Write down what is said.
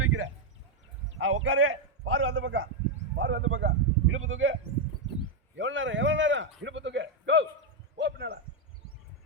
வைக்கிற. உட்காரு. பாரு அந்த பக்கம், பாரு அந்த பக்கம். இடுப்பு தூக்கு. எவ்வளவு நேரம், எவ்வளவு நேரம்? இடுப்பு தூக்கு. கோ, போ பின்னால.